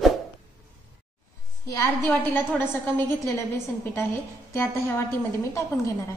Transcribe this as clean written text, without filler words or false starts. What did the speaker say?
ही अर्धी वाटीला थोडंसं कमी घेतलेलं बेसन पीठ आहे, ते आता ह्या वाटीमध्ये मी टाकून घेणार आहे.